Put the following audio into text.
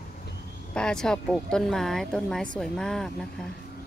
ป้าชอบปลูกต้นไม้ ต้นไม้สวยมากนะคะ